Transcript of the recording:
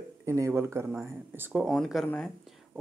Enable करना है, इसको ऑन करना है।